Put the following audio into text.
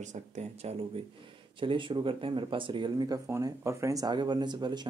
सकते हैं चालू भी। चलिए शुरू करते हैं। मेरे पास Realme का फ़ोन है और फ्रेंड्स आगे बढ़ने से पहले।